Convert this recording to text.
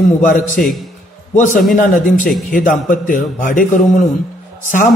मुबारक शेख व समीना नदीम शेख हे दाम्पत्य भाडेकरू म्हणून 6.